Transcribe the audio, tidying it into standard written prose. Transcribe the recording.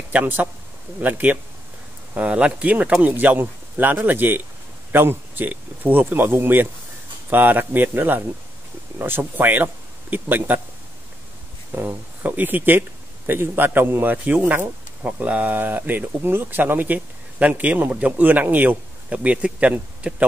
Chăm sóc lan kiếm. Lan kiếm là trong những dòng lan rất là dễ trồng, dễ phù hợp với mọi vùng miền, và đặc biệt nữa là nó sống khỏe lắm, ít bệnh tật, không ít khi chết. Thế chứ chúng ta trồng mà thiếu nắng hoặc là để nó uống nước sao nó mới chết. Lan kiếm là một giống ưa nắng nhiều, đặc biệt thích chất trồng.